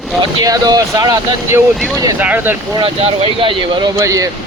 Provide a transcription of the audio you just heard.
તો અત્યારે તો 3:30 જેવું થયું છે, 3:30 3:45 વાગ્યા છે, બરોબર છે.